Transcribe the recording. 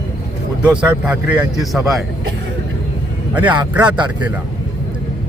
उद्धवसाहेब ठाकरे यांची सभा आहे आणि 11 तारखेला.